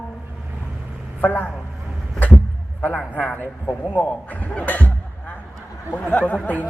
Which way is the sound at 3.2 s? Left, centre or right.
Left.